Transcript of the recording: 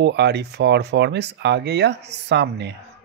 O R E fore, fore means आगे या सामने।